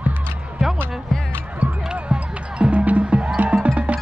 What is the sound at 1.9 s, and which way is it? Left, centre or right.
Music, right.